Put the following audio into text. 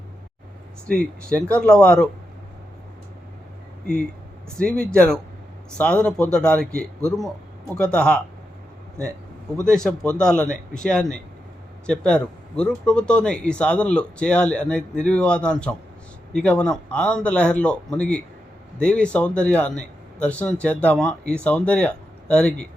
శ్రీ శంకర్ల వారు ఈ శ్రీ విద్యను సాధన పొందడానికి గురుముఖత ఉపదేశం పొందాలనే విషయాన్ని చెప్పారు. గురుకృపతోనే ఈ సాధనలు చేయాలి అనేది నిర్వివాదాంశం. ఇక మనం ఆనంద లహరిలో మునిగి దేవి సౌందర్యాన్ని దర్శనం చేద్దామా? ఈ సౌందర్య లహరికి.